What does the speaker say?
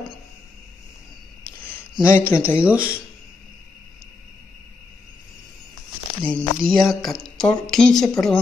9:32 del día 14, 15, perdón.